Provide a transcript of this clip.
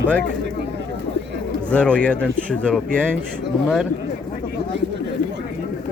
01305 numer.